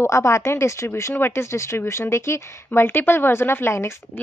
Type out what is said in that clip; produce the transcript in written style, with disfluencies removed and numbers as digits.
तो अब आते हैं distribution. What is distribution? देखिए, multiple version of Linux.